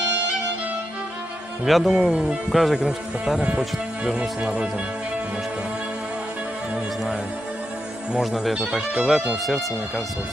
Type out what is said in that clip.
Я думаю, каждый крымский татарин хочет вернуться на родину, потому что, ну, не знаю, можно ли это так сказать, но в сердце, мне кажется, у